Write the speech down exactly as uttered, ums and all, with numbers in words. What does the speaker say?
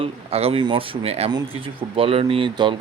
আগামী মরশুমে এমন কিছু ফুটবলার নিয়ে দল।